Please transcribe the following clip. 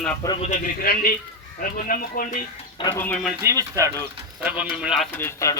నా ప్రభు దగ్గరికి రండి, ప్రభు నమ్ముకోండి, ప్రభు మిమ్మల్ని దీవిస్తాడు, ప్రభు మిమ్మల్ని ఆశీర్వదిస్తాడు.